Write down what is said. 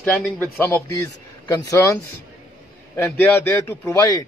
Standing with some of these concerns, and they are there to provide.